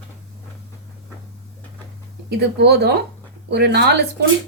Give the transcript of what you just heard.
இது போதும். ஒரு 4 ஸ்பூன்.